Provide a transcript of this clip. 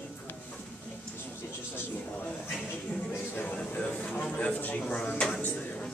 F G prime minus the.